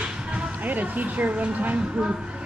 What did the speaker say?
I had a teacher one time who